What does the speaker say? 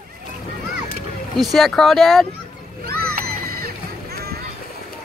You see that crawdad?